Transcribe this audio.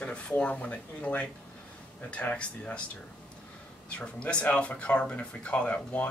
Going to form when the enolate attacks the ester. So from this alpha carbon, if we call that 1,